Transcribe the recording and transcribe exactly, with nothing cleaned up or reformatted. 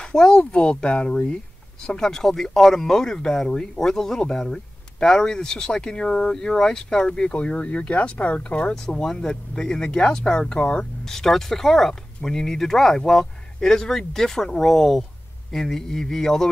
twelve volt battery, sometimes called the automotive battery or the little battery, battery that's just like in your, your ICE-powered vehicle, your, your gas-powered car. It's the one that the, in the gas-powered car starts the car up when you need to drive. Well, it has a very different role in the E V, although